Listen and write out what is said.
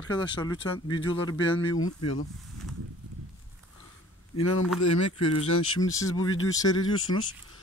Arkadaşlar lütfen videoları beğenmeyi unutmayalım. İnanın burada emek veriyoruz. Yani şimdi siz bu videoyu seyrediyorsunuz.